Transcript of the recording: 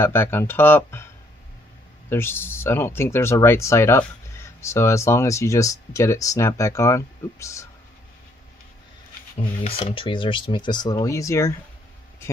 That back on top. I don't think there's a right side up, so as long as you just get it snapped back on. Oops. I'm gonna use some tweezers to make this a little easier.